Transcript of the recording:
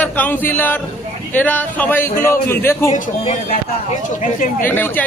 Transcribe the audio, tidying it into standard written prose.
Councillor এরা সবাই এগুলো দেখুক, এটাই চাই।